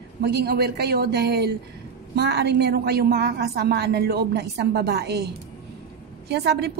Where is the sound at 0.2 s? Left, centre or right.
Right.